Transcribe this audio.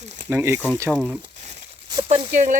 นางเอกของช่องครับ ตะเปิ้นจึงเลย